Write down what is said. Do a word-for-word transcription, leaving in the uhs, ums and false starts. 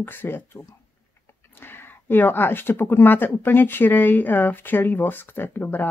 K světu. Jo, a ještě pokud máte úplně čirej včelí vosk, tak dobrá.